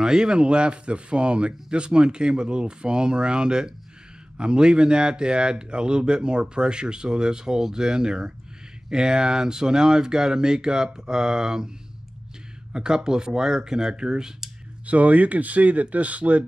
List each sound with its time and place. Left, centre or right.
0.0 s speech: centre
12.7 s speech: centre
14.9 s speech: right